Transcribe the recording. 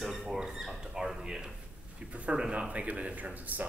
So forth up to r to the n. If you prefer to not think of it in terms of sum,